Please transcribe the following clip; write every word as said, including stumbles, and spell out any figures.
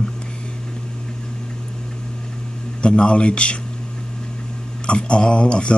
The knowledge of all of those.